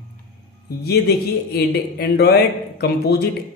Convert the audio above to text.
ये देखिए Android composite.